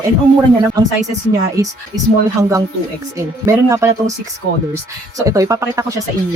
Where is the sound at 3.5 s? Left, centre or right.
Centre.